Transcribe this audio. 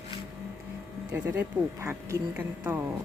เดี๋ยวจะได้ปลูกผักกินกันต่อ